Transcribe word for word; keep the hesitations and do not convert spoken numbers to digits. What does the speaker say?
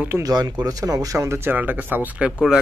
নতুন জয়েন করেছেন অবশ্যই আমাদের চ্যানেলটাকে সাবস্ক্রাইব করে।